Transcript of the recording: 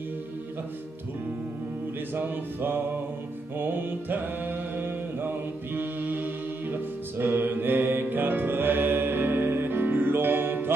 Tous les enfants ont un empire. Ce n'est qu'après longtemps.